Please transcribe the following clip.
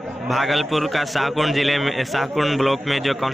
भागलपुर का शाहकुंड जिले में, शाहकुंड ब्लॉक में जो।